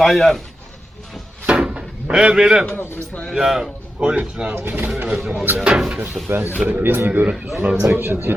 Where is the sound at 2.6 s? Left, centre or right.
Left.